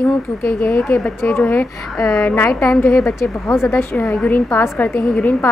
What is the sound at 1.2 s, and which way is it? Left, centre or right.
A woman's voice, left.